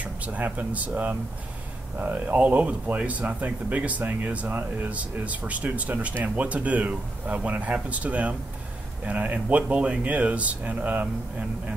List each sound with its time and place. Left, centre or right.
0.0 s speech: right